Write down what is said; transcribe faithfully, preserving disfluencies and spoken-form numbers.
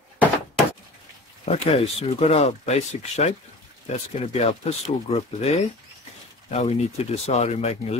Okay, so we've got our basic shape. That's going to be our pistol grip there. Now we need to decide we're making a